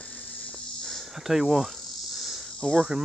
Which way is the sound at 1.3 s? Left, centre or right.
Centre.